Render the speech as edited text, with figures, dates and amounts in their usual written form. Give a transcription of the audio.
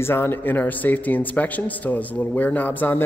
On in our safety inspection, still has little wear knobs on there.